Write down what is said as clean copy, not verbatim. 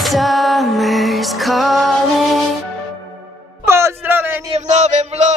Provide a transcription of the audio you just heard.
Summer's calling. Pozdravljeni v novem vlogu.